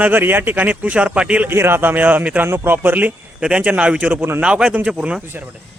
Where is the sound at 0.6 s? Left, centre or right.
Right.